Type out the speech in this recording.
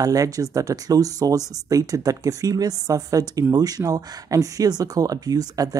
Alleges that a close source stated that Kefilwe suffered emotional and physical abuse at the